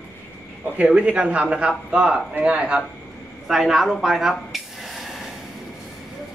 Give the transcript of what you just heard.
โอเค วิธีการทำนะครับ ก็ง่ายๆครับ ใส่น้ำลงไปครับ